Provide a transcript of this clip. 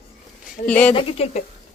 లేదు. దగ్గరికి వెళ్ళిపోయి.